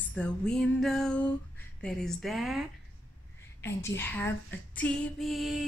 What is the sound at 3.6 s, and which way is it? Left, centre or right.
Speech, centre.